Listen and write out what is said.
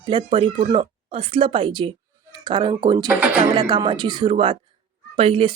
आपल्यात परिपूर्ण असलं पाहिजे, कारण कोणतीही चांगल्या कामाची सुरुवात पहिले.